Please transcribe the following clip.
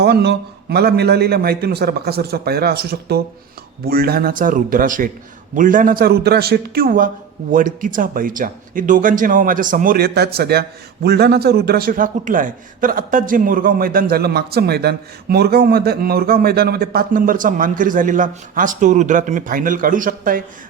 भावांनो, मला मिळालेल्या माहितीनुसार बकासूरचा पायरा असू शकतो बुलढाणाचा रुद्राशेठ, बुलढाणाचा रुद्राशेठ किंवा वडकीचा बैजा. हे दोघांची नावं माझ्या समोर येत आहेत सध्या. बुलढाणाचा रुद्राशेठ हा कुठला आहे? तर आत्ताच जे मोरगाव मैदान झालं, मागचं मैदान, मोरगाव मैदानामध्ये 5 नंबरचा मानकरी झालेला हाच तो रुद्रा तुम्ही फायनल काढू शकताय.